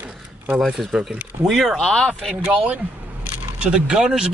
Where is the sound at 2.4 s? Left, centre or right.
Right.